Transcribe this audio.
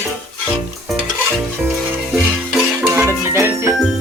અડદની દાળ છે.